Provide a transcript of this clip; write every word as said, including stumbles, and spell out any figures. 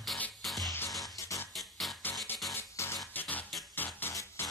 (no speech)